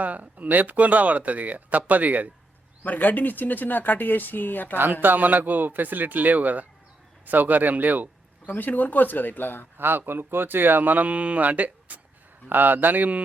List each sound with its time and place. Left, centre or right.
0.0 s speech: right
2.8 s speech: left
4.8 s speech: right
8.4 s speech: left
9.7 s speech: right